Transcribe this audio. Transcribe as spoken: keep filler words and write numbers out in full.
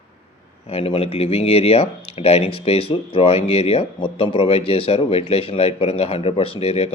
And మనకి living area, dining space, drawing area మొత్తం provide చేశారు. వెంటిలేషన్, లైట్ పరంగా hundred percent area.